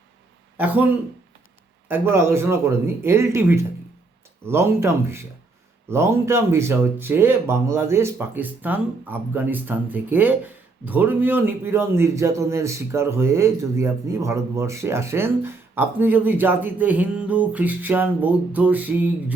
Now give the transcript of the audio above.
এখন একবার আলোচনা করে নিই এলটিভিটা কি, long term visa. Long term visa হচ্ছে বাংলাদেশ, পাকিস্তান, আফগানিস্তান থেকে ধর্মীয় নিপীড়ন নির্যাতনের শিকার হয়ে যদি আপনি ভারতবর্ষে আসেন, আপনি যদি জাতিতে হিন্দু, খ্রিস্টান, বৌদ্ধ, শিখ,